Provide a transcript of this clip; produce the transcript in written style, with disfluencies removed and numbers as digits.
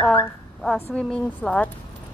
swimming slot.